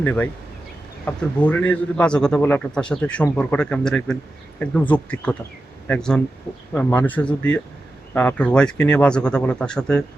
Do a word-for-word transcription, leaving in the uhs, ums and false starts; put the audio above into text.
ভাই, আপনার বউরে নিয়ে যদি বাজে কথা বলে, আপনার তার সাথে সম্পর্কটা কেমন রাখবেন? একদম যৌক্তিক কথা। একজন মানুষের যদি আপনার ওয়াইফকে নিয়ে বাজে কথা বলে, তার সাথে।